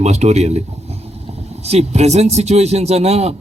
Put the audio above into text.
ನಿಮ್ಮ ಸ್ಟೋರಿಯಲ್ಲಿ? C, present situations ಅನ್ನ.